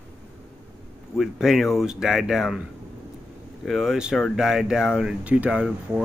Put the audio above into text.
With pantyhose died down. It started dying down in 2004.